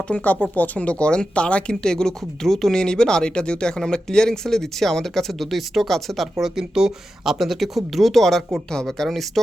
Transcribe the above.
Cotton কাপড় পছন্দ করেন তারা কিন্তু এগুলো খুব দ্রুত নিয়ে নেবেন। আর এটা যেহেতু এখন আমরা ক্লিয়ারিং সেলে দিচ্ছি, আমাদের কাছে যত স্টক আছে তারপরেও কিন্তু আপনাদেরকে খুব দ্রুত অর্ডার করতে হবে, কারণ স্টক।